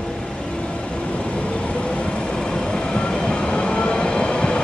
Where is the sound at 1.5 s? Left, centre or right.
Left.